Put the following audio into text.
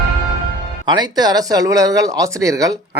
அனைத்து அரசு அலுவலர்கள், ஆசிரியர்கள்.